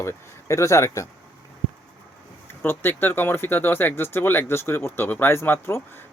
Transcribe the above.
হবে। এটা হচ্ছে আরেকটা, প্রত্যেকটার কমর ফিতা দেওয়া আছে, অ্যাডজাস্টেবল, অ্যাডজাস্ট করে পড়তে হবে। প্রাইস মাত্র